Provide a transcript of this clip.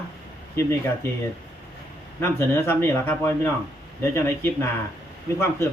คลิปนี้ก็สิ นำเสนอซ้ำนี่แหละครับพ่อแม่พี่น้องเดี๋ยวจังไดคลิปหน้ามีความคืบ